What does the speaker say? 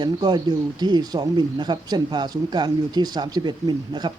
ก็อยู่ที่ 2 มิลนะครับ เส้นผ่าศูนย์กลางอยู่ที่ 31 มิลนะครับ